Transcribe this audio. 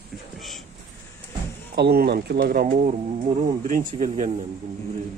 75. Калыңынан килограмм оор, мурун биринчи келгенинен бул.